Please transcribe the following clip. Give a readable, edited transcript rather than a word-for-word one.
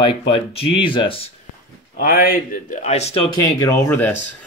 Bike, but Jesus, I still can't get over this.